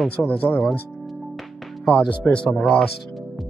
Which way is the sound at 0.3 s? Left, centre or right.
Left.